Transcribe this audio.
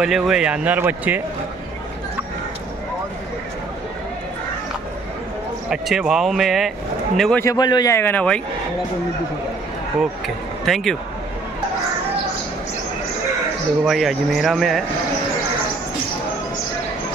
पले हुए जानदार बच्चे अच्छे भाव में है, नेगोशिएबल हो जाएगा ना भाई? Okay, thank you. देखो भाई अजमेरा में है।